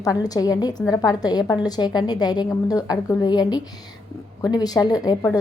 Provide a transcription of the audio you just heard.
పనులు చేయండి. తొందరపాటుతో ఏ పనులు చేయకండి. ధైర్యంగా ముందు అడుగులు వేయండి. కొన్ని విషయాలు రేపటి.